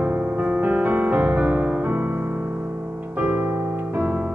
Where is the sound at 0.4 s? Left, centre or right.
Right.